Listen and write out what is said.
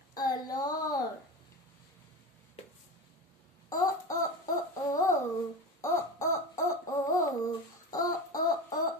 A Lord. Oh, oh, oh, oh, oh, oh, oh, oh, oh, oh, oh.